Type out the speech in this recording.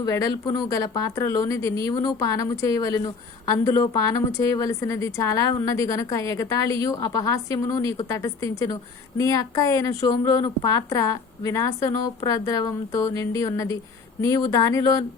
వెడల్పును గల పాత్రలోనిది నీవును పానము చేయవలెను. అందులో పానము చేయవలసినది చాలా ఉన్నది గనుక ఎగతాళియు అపహాస్యమును నీకు తటస్థించెను. నీ అక్క అయిన షోమ్రోను పాత్ర వినాశనోపద్రవంతో నిండి ఉన్నది. నీవు దానిలో